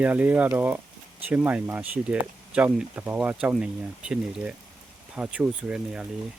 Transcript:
နေရာလေးကတော့ချင်းမိုင်မှာရှိတဲ့ကျောက်သဘာဝကျောက်နံရံဖြစ်နေတဲ့ဖာချို့ဆိုတဲ့နေရာလေး။